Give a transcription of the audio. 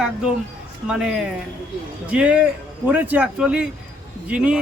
একদম মানে যে করেছে অ্যাকচুয়ালি যিনি।